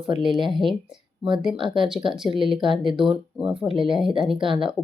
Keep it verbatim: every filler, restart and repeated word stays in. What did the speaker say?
वापरलेले आहे. मध्यम आकारचे का चिरलेले कांदे दोन वापरलेले आहेत आणि कांदा.